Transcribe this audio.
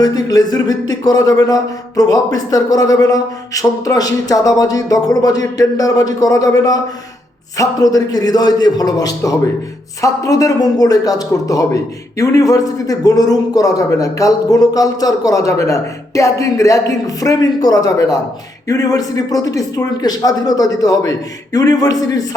রাজনৈতিক লেজুর ভিত্তিক করা যাবে না, প্রভাব বিস্তার করা যাবে না, সন্ত্রাসী, চাঁদাবাজি, দখলবাজি, টেন্ডারবাজি করা যাবে না। ছাত্রদেরকে হৃদয় দিয়ে ভালোবাসতে হবে, ছাত্রদের মঙ্গলে কাজ করতে হবে। ইউনিভার্সিটিতে গণরুম করা যাবে না, গণকালচার করা যাবে না, tagging, ragging, framing করা যাবে না। ইউনিভার্সিটি প্রতিটি স্টুডেন্টকে স্বাধীনতা দিতে হবে। ইউনিভার্সিটির।